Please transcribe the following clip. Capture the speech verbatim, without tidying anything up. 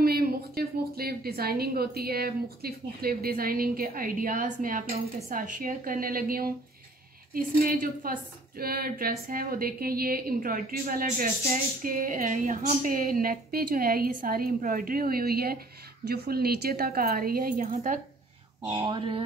में मुख्तलिफ़ मुख्तलिफ़ डिज़ाइनिंग होती है, मुख्तलिफ़ मुख्तलिफ़ डिज़ाइनिंग के आइडियाज़ मैं आप लोगों के साथ शेयर करने लगी हूँ। इसमें जो फर्स्ट ड्रेस है वो देखें, ये एम्ब्रॉयडरी वाला ड्रेस है। इसके यहाँ पे नेक पे जो है ये सारी एम्ब्रॉयडरी हुई हुई है जो फुल नीचे तक आ रही है यहाँ तक। और।